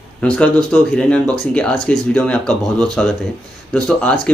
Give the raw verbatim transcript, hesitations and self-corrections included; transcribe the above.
नमस्कार दोस्तों, हिरण्य अनबॉक्सिंग के आज के इस वीडियो में आपका बहुत बहुत स्वागत है। दोस्तों आज के।